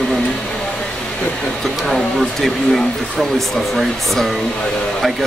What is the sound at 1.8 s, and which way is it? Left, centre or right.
Speech, centre.